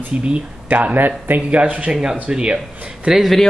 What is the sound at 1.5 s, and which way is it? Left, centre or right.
Speech, right.